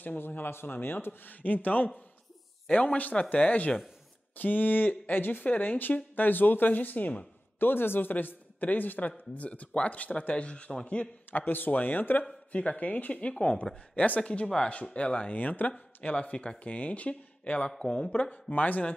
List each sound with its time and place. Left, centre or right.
0.0 s a man's voice: left
2.6 s a man's voice: left
7.5 s a man's voice: left
11.2 s a man's voice: left
12.5 s speech: left
18.1 s speech: left